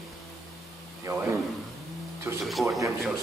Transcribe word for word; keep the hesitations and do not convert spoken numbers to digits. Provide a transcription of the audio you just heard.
You know, and to support them so.